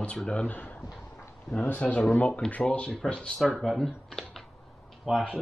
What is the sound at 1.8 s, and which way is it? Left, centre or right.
Speech, left.